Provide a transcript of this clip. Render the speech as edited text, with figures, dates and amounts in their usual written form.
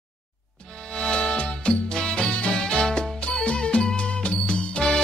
(no speech)